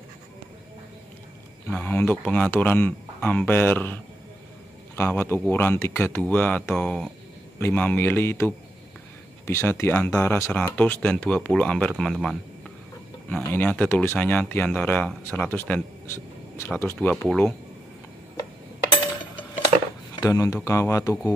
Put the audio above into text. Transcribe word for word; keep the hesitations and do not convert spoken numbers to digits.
Nah, untuk pengaturan ampere kawat ukuran tiga puluh dua atau lima mili itu bisa di antara seratus dan dua puluh ampere teman-teman. Nah, ini ada tulisannya di antara seratus dan seratus dua puluh. Dan untuk kawat ukuran